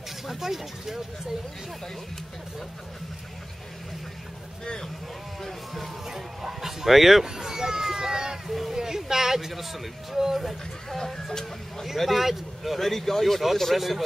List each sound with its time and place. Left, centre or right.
0.3 s speech: centre
5.4 s speech: centre
6.0 s speech: centre
7.2 s speech: centre
8.5 s speech: centre
8.7 s speech: centre
9.5 s speech: centre
11.0 s speech: centre
11.8 s speech: centre